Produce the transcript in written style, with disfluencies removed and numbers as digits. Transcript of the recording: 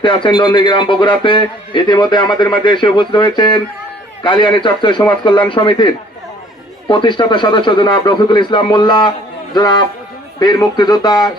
আছেন নন্দীগ্রাম বগুড়াতে। ইতিমধ্যে আমাদের মাঝে এসে উপস্থিত হয়েছেন কালিয়ানী চকচকে সমাজ কল্যাণ সমিতির প্রতিষ্ঠাতা সদস্য জনাব রফিকুল ইসলাম মোল্লা, জনাব বীর মুক্তিযোদ্ধা।